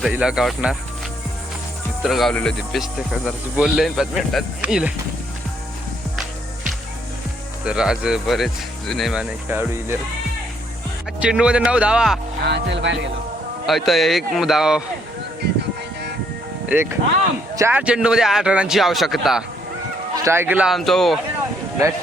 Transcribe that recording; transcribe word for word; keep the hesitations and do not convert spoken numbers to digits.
इला का वाटणार मित्र गावलेलो दीपेश, ते जरा बोलले पाच मिनिटात येईल. तर आज बरेच जुने माने खेळाडू इले. चेंडू मध्ये नऊ धावा. हा, चल, बाहेर गेलो. इथं एक धाव, एक. चार चेंडू मध्ये आठ रनांची आवश्यकता. स्ट्राईकला आमचो. बॅट्स.